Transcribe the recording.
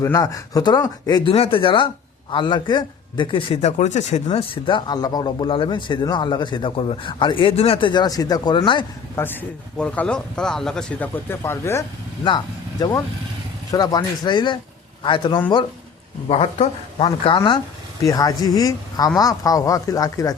না। সুতরাং এই দুনিয়াতে যারা আল্লাহকে দেখে সিদ্ধা করেছে, সেদিনও সিদ্ধা আল্লাহ পাক রাব্বুল আলামিন সেদিনও আল্লাহকে সিদ্ধা করবে। আর এই দুনিয়াতে যারা সিদ্ধা করে নাই, তার পরকালেও তারা আল্লাহকে সিদ্ধা করতে পারবে না। যেমন সূরা বানী ইসরাইলে আয়াত নম্বর 72, মান কানা ফি হাজিহি আমা ফাহুয়া ফিল আখিরাতি।